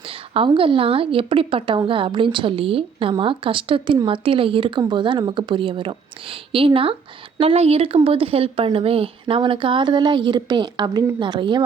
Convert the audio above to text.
அவங்கெல்லாம் எப்படிப்பட்டவங்க அப்படின்னு சொல்லி நம்ம கஷ்டத்தின் மத்தியில் இருக்கும்போது தான் நமக்கு புரிய வரும். ஏன்னா நல்லா இருக்கும்போது ஹெல்ப் பண்ணுவேன், நான் உனக்கு ஆறுதலாக இருப்பேன் அப்படின்னு நிறைய.